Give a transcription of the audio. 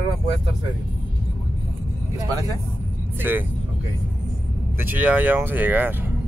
Voy a estar serio. ¿Les parece? Sí. Ok. De hecho ya vamos a llegar.